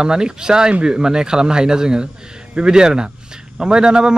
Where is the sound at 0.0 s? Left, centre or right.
Right.